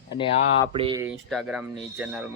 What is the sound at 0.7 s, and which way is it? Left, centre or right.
Speech, centre.